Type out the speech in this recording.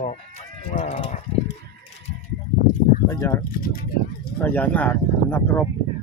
ว่า พญานาคนักรบ